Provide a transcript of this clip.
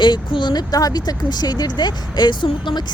kullanıp daha bir takım şeyleri de somutlamak.